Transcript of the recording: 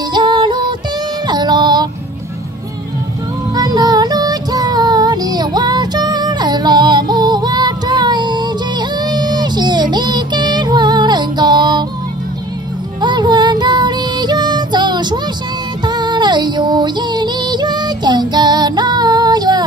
Giờ lu tê lờ lò anh lo lu cho li wa cho lờ lò mu wa cho gì ấy gì mi cái hoa lần gò luôn đâu đi yo dòng suối xe ta lời dù gì đi yo chẳng cờ nó.